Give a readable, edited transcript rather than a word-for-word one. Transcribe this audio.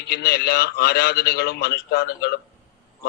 എല്ലാ ആരാധനകളും അനുഷ്ഠാനങ്ങളും.